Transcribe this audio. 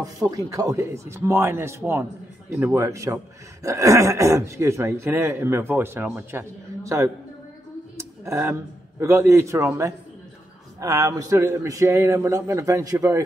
How fucking cold it is. It's -1 in the workshop. Excuse me, you can hear it in my voice and on my chest. So, we've got the heater on me, and we're still at the machine, and we're not going to venture very